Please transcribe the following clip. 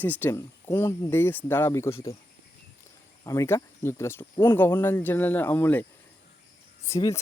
System কোন দেশ দ্বারা বিকশিত? আমেরিকা যুক্তরাষ্ট্র। কোন গভর্নর জেনারেলের আমলে সিভিল